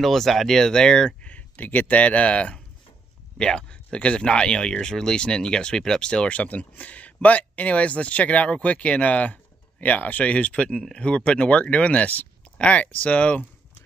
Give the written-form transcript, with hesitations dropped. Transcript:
Is the idea there to get that, yeah, because if not, you know, you're just releasing it and you got to sweep it up still or something. But anyways, let's check it out real quick, and yeah, I'll show you who we're putting to work doing this. All right, so